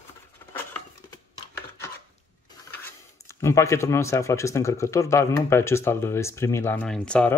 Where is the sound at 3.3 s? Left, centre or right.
Centre.